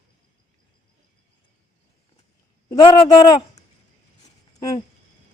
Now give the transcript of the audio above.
ধরো ধরো। হুম।